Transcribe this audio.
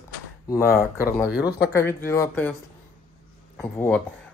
На коронавирус, на ковид взяла тест. Вот.